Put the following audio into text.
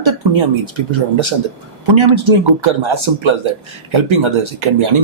That Punya means, people should understand that. Punya means doing good karma, as simple as that. Helping others. It can be